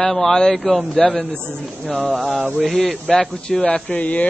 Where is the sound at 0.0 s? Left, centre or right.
Centre.